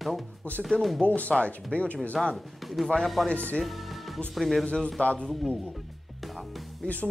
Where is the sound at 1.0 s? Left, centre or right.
Left.